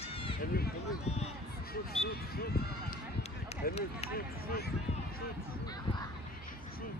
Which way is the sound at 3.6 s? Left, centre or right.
Centre.